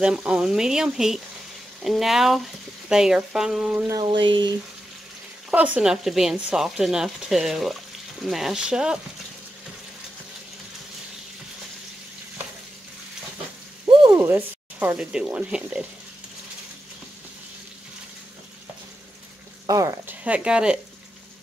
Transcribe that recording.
Them on medium heat, and now they are finally close enough to being soft enough to mash up. Woo, it's hard to do one-handed. Alright, I got it.